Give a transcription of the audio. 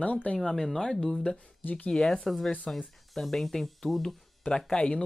Não tenho a menor dúvida de que essas versões também têm tudo para cair no